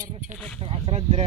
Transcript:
10 دراهم.